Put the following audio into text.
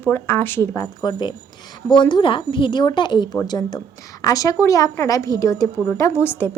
উপর আশীর্বাদ করবে। বন্ধুরা, ভিডিওটা এই পর্যন্ত। আশা করি আপনারা ভিডিওতে পুরোটা বুঝতে।